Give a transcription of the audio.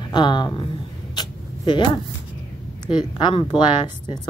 Yeah, I'm blessed and so.